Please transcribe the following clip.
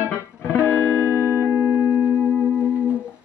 (no speech)